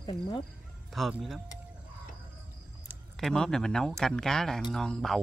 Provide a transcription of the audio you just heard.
Mình mớp. Thơm dữ lắm. Cái mớp này mình nấu canh cá là ăn ngon bầu.